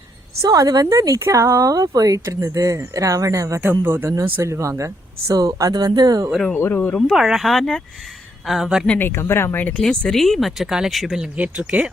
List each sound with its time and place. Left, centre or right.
0.5 s speech: right
3.6 s speech: right
4.4 s speech: right
5.3 s speech: right
5.7 s speech: right
6.5 s speech: left
7.1 s speech: centre
9.0 s speech: left
9.8 s speech: centre
11.3 s speech: centre